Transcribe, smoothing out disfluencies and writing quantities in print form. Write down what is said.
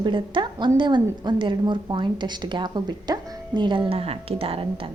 ಬಿಡುತ್ತಾ ಒಂದೇ ಒಂದು 2-3 ಪಾಯಿಂಟ್ ಅಷ್ಟು ಗ್ಯಾಪ್ ಬಿಟ್ಟು ನೀಡಲ್ನ ಹಾಕಿ ದಾರನ.